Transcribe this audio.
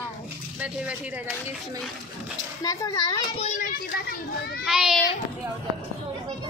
बैठे बैठे रह जाएंगे इसमें। मैं तो जा रहा हूँ स्कूल में सीधा। हाय।